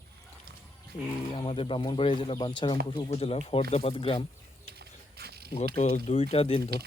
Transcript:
এই আমাদের ব্রাহ্মণবাড়িয়া জেলা বাঞ্ছারামপুর উপজেলা ফরদাবাদ গ্রাম গত দুইটা দিন।